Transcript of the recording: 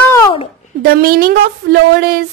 Lord. The meaning of Lord is